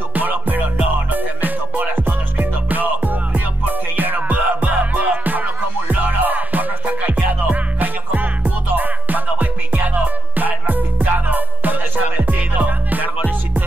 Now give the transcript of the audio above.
Tu bolo, pero no, no te meto bolas, todo escrito, bro. Río porque lloro, ba, ba, ba. Hablo como un loro, por no estar callado. Callo como un puto, cuando voy pillado. Calmas pintado, ¿dónde se ha metido? Largo.